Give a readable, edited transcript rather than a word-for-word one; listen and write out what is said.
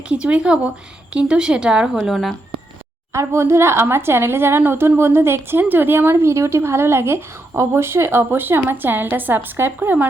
খিচুড়ি খাবো, কিন্তু সেটা আর হলো না। আর বন্ধুরা, আমার চ্যানেলে যারা নতুন বন্ধু দেখছেন, যদি আমার ভিডিওটি ভালো লাগে অবশ্যই অবশ্যই আমার চ্যানেলটা সাবস্ক্রাইব করে আমার